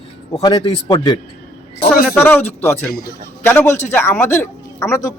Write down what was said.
ওখানে তো spot date. নেতারাও যুক্ত আছে এর মধ্যে। কেন বলছে যে আমাদের, আমরা তো